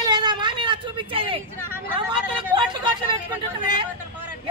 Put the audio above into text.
లేదా మా మీద చూపించేది? ఆ మాత్రం కోట్లు కోట్లు పెట్టుకుంటున్నామే.